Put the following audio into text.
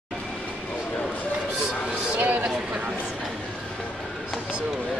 Yeah, that's a fucking So, yeah.